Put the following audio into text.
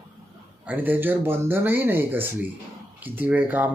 आणि त्यांच्यावर बंधनही नाही कसली, किती वेळ काम.